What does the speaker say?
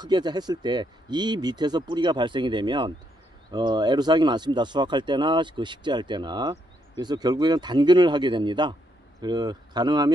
크게 했을 때 이 밑에서 뿌리가 발생이 되면 애로사항이 많습니다. 수확할 때나 그 식재할 때나. 그래서 결국에는 단근을 하게 됩니다. 가능하면.